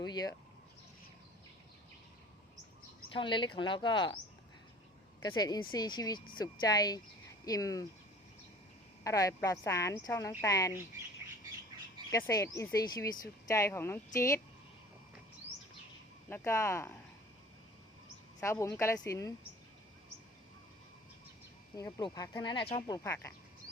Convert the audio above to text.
รู้เยอะ ช่องเล็กๆของเราก็ เกษตรอินทรีย์ชีวิตสุขใจ อิ่ม อร่อยปลอดสารช่องน้องแตน เกษตรอินทรีย์ชีวิตสุขใจของน้องจี๊ด แล้วก็ สาวบุ๋มกาลสินธุ์ นี่ก็ปลูกผักทั้งนั้นนะช่องปลูกผักอะ่ะ